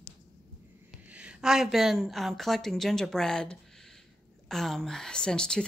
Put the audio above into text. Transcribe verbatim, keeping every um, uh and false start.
I have been um, collecting gingerbread um, since two